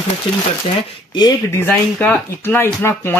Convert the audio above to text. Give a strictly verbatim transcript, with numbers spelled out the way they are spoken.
Manufacturing करते हैं। एक डिजाइन का इतना इतना।